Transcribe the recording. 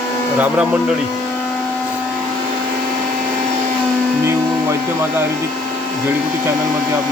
राम राम मंडळी, मी वैद्य माझा आयुर्वेदिक जडीबुटी चॅनलमध्ये आपलं.